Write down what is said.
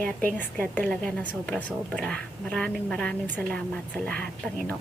Kaya thanks God talaga na sobra-sobra. Maraming maraming salamat sa lahat, Panginoon.